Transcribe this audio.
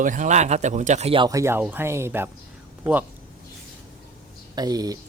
ไปข้างล่างครับ แต่ผมจะเขย่าเขย่าให้แบบพวก ไอ